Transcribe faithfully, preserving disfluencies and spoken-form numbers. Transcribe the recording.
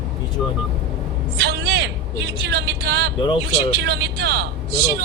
이주환이. 성림 일 킬로미터 앞 열아홉 살. 육십 킬로미터 신호.